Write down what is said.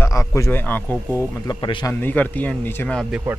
आपको जो है आंखों को मतलब परेशान नहीं करती है। एंड नीचे में आप देखो।